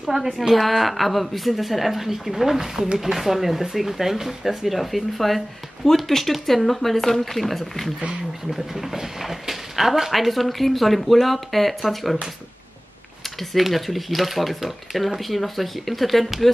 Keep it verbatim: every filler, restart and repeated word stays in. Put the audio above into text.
Ja, aber wir sind das halt einfach nicht gewohnt, so wirklich Sonne. Und deswegen denke ich, dass wir da auf jeden Fall gut bestückt sind. Nochmal eine Sonnencreme. Also gut, mit Sonnencreme habe ich dann übertrieben. Aber eine Sonnencreme soll im Urlaub äh, zwanzig Euro kosten. Deswegen natürlich lieber vorgesorgt. Dann habe ich hier noch solche Interdent-Bürsten.